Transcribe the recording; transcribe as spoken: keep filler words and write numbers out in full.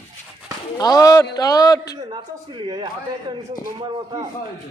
Out out. Nachos কি লিগে? হাতে একটা নিচে লম্বার মাথা।